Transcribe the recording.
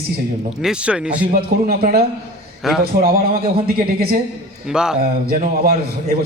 সেই জন্য নিশ্চয় নিশ্চয়। আশীর্বাদ করুন আপনারা। এই বছর আবার আমাকে ওখান থেকে ডেকেছে, বাহ। যেন আবার এবছর।